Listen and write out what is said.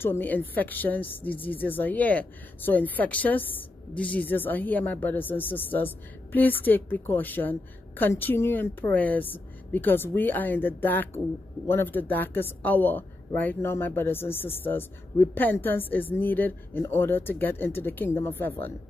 Told me infectious diseases are here. So infectious diseases are here, my brothers and sisters. Please take precaution. Continue in prayers, because we are in the dark, one of the darkest hour right now, my brothers and sisters. Repentance is needed in order to get into the kingdom of heaven.